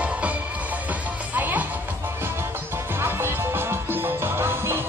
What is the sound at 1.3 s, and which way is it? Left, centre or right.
Music, right.